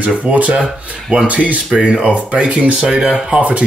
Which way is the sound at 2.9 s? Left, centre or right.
Centre.